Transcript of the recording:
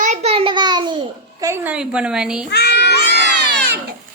ભણવાની. કઈ નવી ભણવાની?